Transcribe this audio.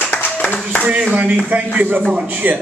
This is for you, Lenny. Thank you so much. Yeah.